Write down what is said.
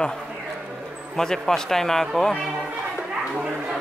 म चाहिँ first time आएको हो।